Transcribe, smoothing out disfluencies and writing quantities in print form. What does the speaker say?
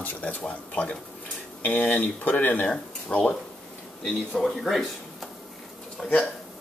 That's why I'm plugging it. And you put it in there, roll it, then you throw it in your grease. Just like that.